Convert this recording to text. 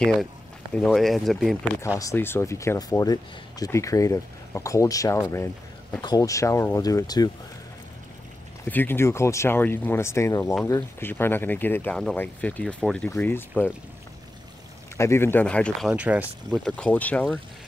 Can't, you know, it ends up being pretty costly. So if you can't afford it, just be creative. A cold shower, man. A cold shower will do it too. If you can do a cold shower, you'd want to stay in there longer because you're probably not going to get it down to like 50 or 40 degrees. But I've even done hydrocontrast with the cold shower.